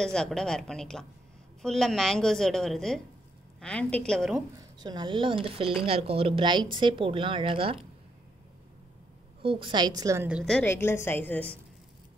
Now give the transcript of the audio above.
கூட வேர் பண்ணிக்கலாம். ஃபுல்லாக மேங்கோஸோடு வருது, ஆன்டிக்கில் வரும். ஸோ நல்லா வந்து ஃபில்லிங்காக இருக்கும். ஒரு பிரைட்ஸே போடலாம் அழகாக. ஹூக் சைட்ஸில் வந்துடுது. Regular sizes.